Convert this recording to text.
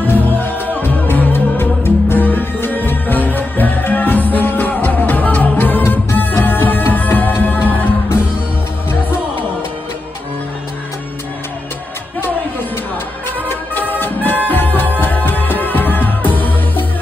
Y cruel engaño que me has dado. ¡Eso! ¡Qué bonito, señor!